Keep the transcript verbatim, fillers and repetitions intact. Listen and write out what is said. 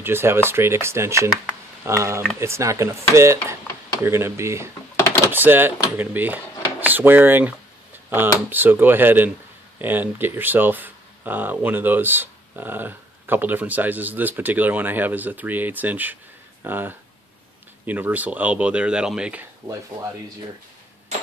Just have a straight extension. Um, it's not gonna fit. You're gonna be upset. You're gonna be swearing. Um, so go ahead and, and get yourself uh, one of those uh, couple different sizes. This particular one I have is a three eighths inch uh, universal elbow there. That'll make life a lot easier.